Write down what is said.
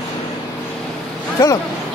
चलो।